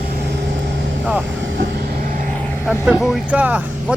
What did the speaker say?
No, MPWiK.